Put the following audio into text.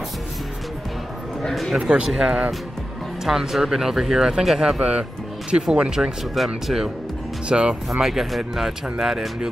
And of course you have Tom's Urban over here. I think I have a 2-for-1 drinks with them too. So I might go ahead and turn that in, do a